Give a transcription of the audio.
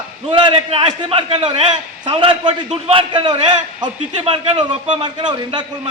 ನೂರಾರು ಎಕರೆ ಆಸ್ತಿ ಮಾಡ್ಕೊಂಡವ್ರೆ, ಸಾವಿರಾರು ಕೋಟಿ ದುಡ್ಡು ಮಾಡ್ಕೊಂಡವ್ರೆ. ಅವ್ರು ತಿಥಿ ಮಾಡ್ಕೊಂಡು, ಅವ್ರ ಒಪ್ಪ ಮಾಡ್ಕೊಂಡು, ಅವ್ರ ಹಿಂಡಾಕುಳ್.